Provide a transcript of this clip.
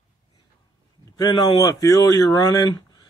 Depending on what fuel you're running,